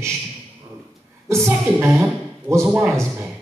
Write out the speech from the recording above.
The second man was a wise man.